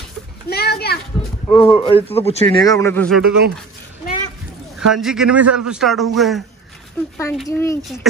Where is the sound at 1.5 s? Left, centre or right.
Centre.